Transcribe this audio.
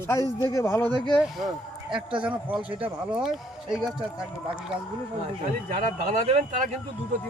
Size দেখে ভালো দেখে একটা যেন ফল সেটা ভালো হয়, সেই গাছটা থাকবে, বাকি গাছগুলো সব তাহলে যারা দানা দেবেন তারা কিন্তু দুটো।